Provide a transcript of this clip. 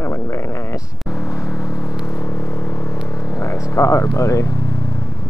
That wasn't very nice. Nice car, buddy.